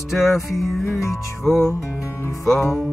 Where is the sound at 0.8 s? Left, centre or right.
Left.